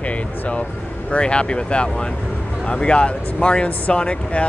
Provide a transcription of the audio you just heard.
So very happy with that one. We got Mario and Sonic.